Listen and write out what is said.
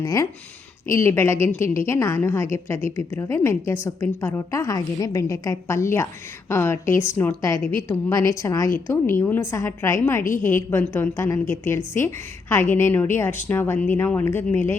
ಇಲ್ಲಿ ಬೆಳಗಿನ ತಿಂಡಿಗೆ ನಾನು ಹಾಗೆ ಪ್ರದೀಪ್ ಇಬ್ಬರೂ ಮೆಂತ್ಯ ಸೊಪ್ಪಿನ ಪರೋಟ ಹಾಗೆಯೇ ಬೆಂಡೆಕಾಯಿ ಪಲ್ಯ ಟೇಸ್ಟ್ ನೋಡ್ತಾ ಇದ್ದೀವಿ. ತುಂಬಾ ಚೆನ್ನಾಗಿತ್ತು. ನೀವು ಸಹ ಟ್ರೈ ಮಾಡಿ ಹೇಗೆ ಬಂತು ಅಂತ ನನಗೆ ತಿಳಿಸಿ. ಹಾಗೆಯೇ ನೋಡಿ, ಅರಿಶಿನ ಒಂದಿನ ಒಣಗಿದ ಮೇಲೆ.